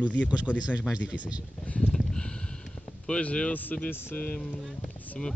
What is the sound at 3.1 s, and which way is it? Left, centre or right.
Speech, left.